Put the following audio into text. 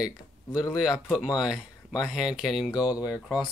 Literally, I put my hand can't even go all the way across.